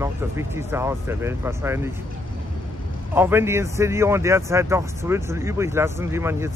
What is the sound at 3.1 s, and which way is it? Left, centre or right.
Speech, centre.